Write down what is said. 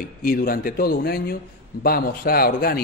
Y durante todo un año vamos a organizar.